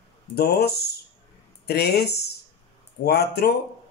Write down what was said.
2, 3, 4.